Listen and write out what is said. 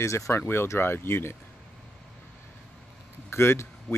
Is a front wheel drive unit. Good.